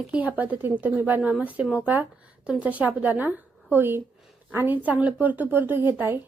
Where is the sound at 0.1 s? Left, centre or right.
Right.